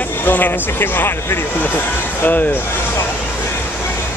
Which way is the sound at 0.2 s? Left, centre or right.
Left.